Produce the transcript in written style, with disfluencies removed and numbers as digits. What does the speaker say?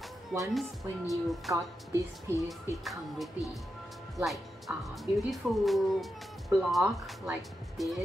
Once when you got this piece, it come with the like beautiful block like this.